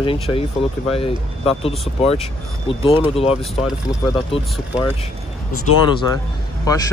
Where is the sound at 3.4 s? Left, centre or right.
Centre.